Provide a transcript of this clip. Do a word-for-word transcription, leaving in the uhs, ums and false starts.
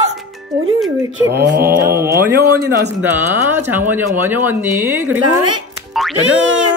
원영이 왜 이렇게 예뻐 진짜? 어, 원영 언니 나왔습니다. 장원영, 원영 언니. 그리고 그다음에 짜잔!